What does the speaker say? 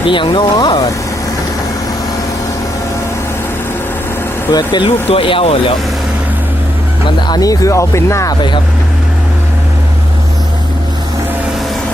มีอย่างน้อ เปิดเป็นรูปตัว L แล้ว มันอันนี้คือเอาเป็นหน้าไปครับ